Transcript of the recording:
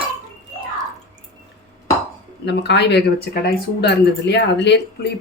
நம்ம காய் வேக வச்ச கடாய் சூடாக இருந்தது இல்லையா, அதுலேயே புளி.